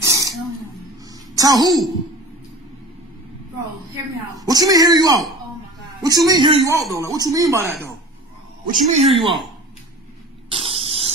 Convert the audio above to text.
Tell him. Tell who? Bro, hear me out. What you mean hear you out? Oh my God. What you mean hear you out though? Like, what you mean by that though? What you mean hear you out?